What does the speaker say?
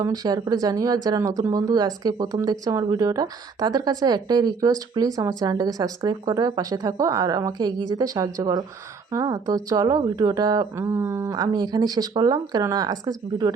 Comment, share করে জানিও। আর যারা নতুন বন্ধু আজকে প্রথম দেখছে আমার ভিডিওটা, তাদের কাছে একটাই রিকোয়েস্ট, প্লিজ আমার চ্যানেলটাকে সাবস্ক্রাইব করে পাশে থাকো আর আমাকে এগিয়ে যেতে সাহায্য করো। হ্যাঁ, তো চলো ভিডিওটা আমি এখানেই শেষ করলাম, কেননা আজকে ভিডিওটা।